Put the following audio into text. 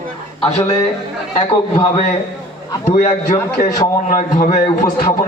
আসলে এককভাবে দুই একজনকে সমন্বয়কভাবে উপস্থাপন।